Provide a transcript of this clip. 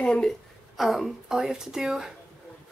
And all you have to do